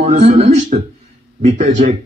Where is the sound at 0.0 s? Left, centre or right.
Right.